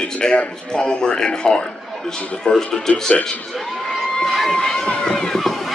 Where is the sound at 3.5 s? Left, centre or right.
Centre.